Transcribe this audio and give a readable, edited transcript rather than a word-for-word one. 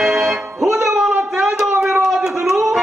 భుజబల తేజో విరాజితులు.